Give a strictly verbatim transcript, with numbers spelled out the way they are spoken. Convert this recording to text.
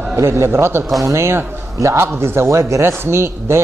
الإجراءات القانونية لعقد زواج رسمي.